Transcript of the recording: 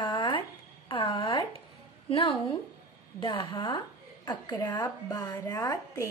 7, 8, 9, 10, 11, 12, 13.